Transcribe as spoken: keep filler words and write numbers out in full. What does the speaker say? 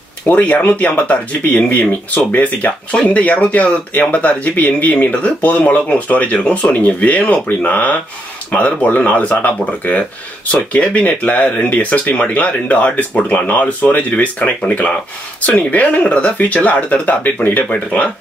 ஒரு இரநூத்தி ஐம்பத்தாறு GB NVMe. So பேசிக்கா ஸோ இந்த இரநூத்தி ஐம்பத்தாறு ஜிபி என்விஎம்இன்றது போதும் அளவுக்கு உங்களுக்கு ஸ்டோரேஜ் இருக்கும். ஸோ நீங்கள் வேணும் அப்படின்னா மதர் போர்டில் நாலு சாட்டா போட்டிருக்கு. ஸோ கேபினெட்ல ரெண்டு எஸ்எஸ்டி மாட்டிக்கலாம், ரெண்டு ஹார்ட் டிஸ்க் போட்டுக்கலாம், நாலு storage device connect பண்ணிக்கலாம். ஸோ நீங்கள் வேணுங்கிறத ஃபியூச்சரில் அடுத்தடுத்து அப்டேட் பண்ணிக்கிட்டே போயிட்டு இருக்கலாம்.